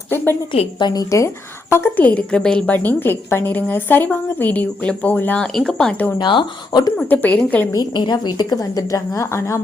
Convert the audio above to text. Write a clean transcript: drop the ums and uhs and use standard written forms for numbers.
பட்டனை கிளிக் பண்ணிவிட்டு பக்கத்தில் இருக்கிற பெல் பட்டனையும் கிளிக் பண்ணிடுங்க. சரி வாங்க வீடியோக்குள்ளே போகலாம். இங்கே பார்த்தோன்னா ஒட்டுமொத்த பேரும் கிளம்பி நேராக வீட்டுக்கு வந்துடுறாங்க. ஆனால்